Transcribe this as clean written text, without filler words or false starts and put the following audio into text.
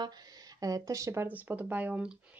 Też się bardzo spodobają.